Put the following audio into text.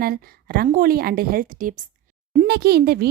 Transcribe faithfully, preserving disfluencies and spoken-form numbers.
Rangoli and health tips. இன்னைக்கு இந்த.